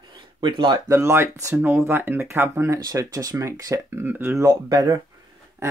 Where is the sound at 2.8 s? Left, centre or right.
Right.